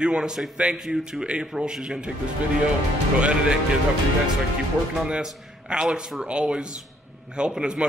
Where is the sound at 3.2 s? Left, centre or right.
Right.